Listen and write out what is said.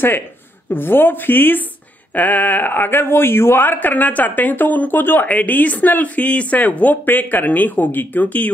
है वो फीस अगर वो यूआर करना चाहते हैं तो उनको जो एडिशनल फीस है वो पे करनी होगी, क्योंकि।